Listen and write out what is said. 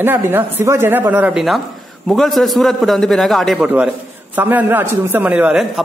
என்ன அப்படின்னா சிவாஜி என்ன பண்ணுவார் அப்படின்னா முகல்ஸ் சூரத் போட்டு வந்து பின்னாக ஆட்டையை போட்டுருவாரு. செம்மையா வந்து அடிச்சு துவம்சம் பண்ணிடுவாரு.